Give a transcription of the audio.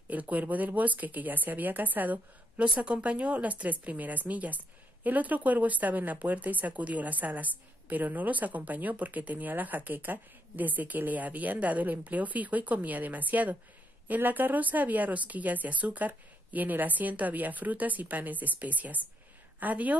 El cuervo del bosque, que ya se había casado, los acompañó las 3 primeras millas. El otro cuervo estaba en la puerta y sacudió las alas, pero no los acompañó porque tenía la jaqueca desde que le habían dado el empleo fijo y comía demasiado. En la carroza había rosquillas de azúcar y en el asiento había frutas y panes de especias. ¡Adiós!